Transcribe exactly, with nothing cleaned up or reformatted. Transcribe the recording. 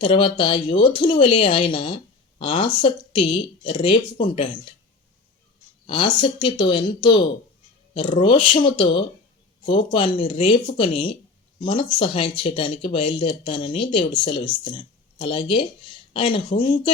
తర్వాత యోధుని వలె ఆయన ఆసక్తి రేపుకుంటాడంట. ఆసక్తితో, ఎంతో రోషముతో కోపాన్ని రేపుకొని మనకు సహాయం చేయడానికి బయలుదేరుతానని దేవుడు సెలవిస్తున్నాడు. అలాగే ఆయన హుంక.